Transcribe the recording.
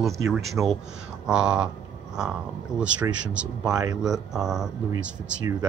Of the original illustrations by Louise Fitzhugh.